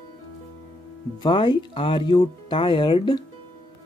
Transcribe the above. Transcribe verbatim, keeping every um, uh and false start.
Why are you tired?